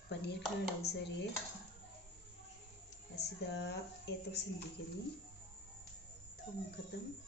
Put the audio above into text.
ꯄꯅꯤꯔ ꯈꯔ ꯂꯧꯖꯔꯦ꯫ ꯑꯁꯤꯗ ꯑꯦꯗ ꯇꯧꯁꯤꯟꯕꯤꯒꯅꯤ꯫ ꯊꯨꯝ ꯈꯤꯇꯪ꯫